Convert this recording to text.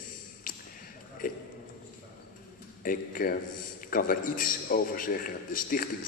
Ik kan daar iets over zeggen. De stichting.